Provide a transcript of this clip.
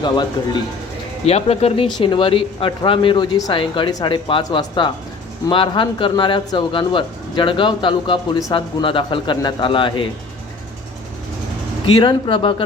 गावात घडली. या प्रकरणी शनिवारी 18 मे रोजी सायंकाळी 5:30 वाजता मारहाण करणाऱ्या चौघांवर जळगाव तालुका पोलिसात गुन्हा दाखल करण्यात आला आहे. किरण प्रभाकर.